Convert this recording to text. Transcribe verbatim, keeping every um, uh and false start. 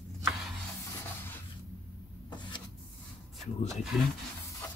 Choose again.